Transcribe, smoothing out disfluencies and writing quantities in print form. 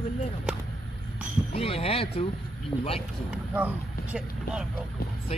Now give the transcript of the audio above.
You ain't had to. You like to. Oh, shit. Not a broke. Say.